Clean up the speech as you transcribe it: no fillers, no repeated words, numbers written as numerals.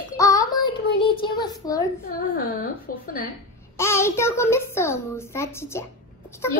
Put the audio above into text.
Ó, mãe, que bonitinho umas flores. Aham, fofo, né? É, então começamos, tá, titia? O que tá E